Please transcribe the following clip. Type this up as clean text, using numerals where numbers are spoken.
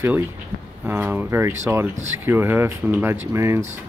Filly. We're very excited to secure her from the Magic Man's.